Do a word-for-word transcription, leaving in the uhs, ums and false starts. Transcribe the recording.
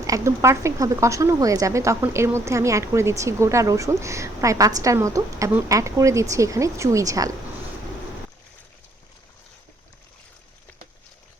একদম পারফেক্টভাবে কষানো হয়ে যাবে, তখন এর মধ্যে আমি অ্যাড করে দিচ্ছি গোটা রসুন প্রায় পাঁচটার মতো এবং অ্যাড করে দিচ্ছি এখানে চুই ঝাল।